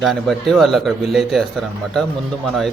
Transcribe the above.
దాన్ని బట్టి వాళ్ళు అక్కడ బిల్ అయితే వేస్తారనమాట. ముందు మనం అయితే.